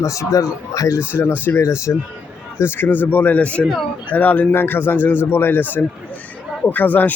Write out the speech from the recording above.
Nasipler hayırlısıyla nasip eylesin. Rızkınızı bol eylesin. Helalinden kazancınızı bol eylesin. O kazanç.